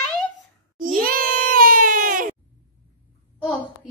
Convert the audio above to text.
Yeah! Oh.